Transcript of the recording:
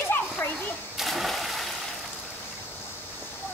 Crazy.